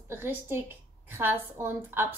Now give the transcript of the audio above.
Richtig krass und